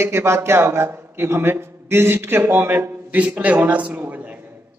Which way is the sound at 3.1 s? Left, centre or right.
Right.